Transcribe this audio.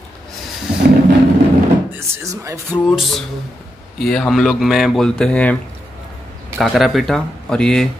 This is my fruits. ये हम लोग में बोलते हैं काकरा पेटा और ये।